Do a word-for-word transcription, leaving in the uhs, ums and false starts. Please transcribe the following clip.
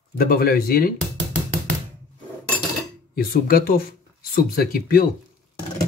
Добавляю зелень. И суп готов. Суп закипел.